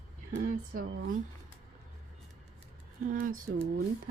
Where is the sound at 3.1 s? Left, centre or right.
Right.